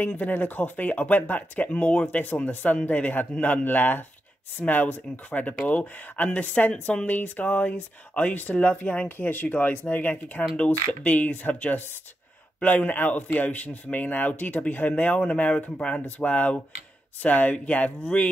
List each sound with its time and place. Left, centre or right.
0.2 s speech: left
1.7 s speech: left
15.1 s speech: left